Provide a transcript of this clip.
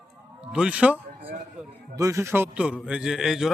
270। এই যে এই জোড়া।